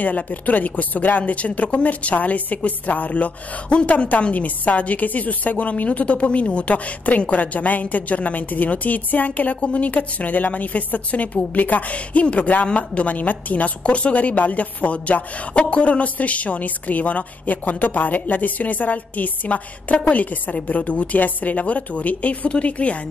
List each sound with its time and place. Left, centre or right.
0.0 s a woman's voice: left